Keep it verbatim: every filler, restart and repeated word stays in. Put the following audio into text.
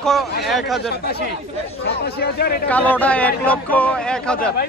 এক হাজার। কালোটা এক লক্ষ এক হাজার।